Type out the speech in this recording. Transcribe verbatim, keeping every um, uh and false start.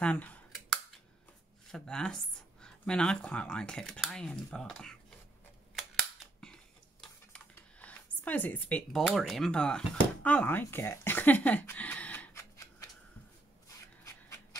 Then for this, I mean, I quite like it plain, but I suppose it's a bit boring, but I like it.